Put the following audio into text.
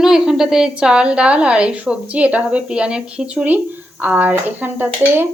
এখানটাতে চাল ডাল আর এই সবজি, এটা হবে প্রিয়ানের খিচুড়ি। আর এখানটাতে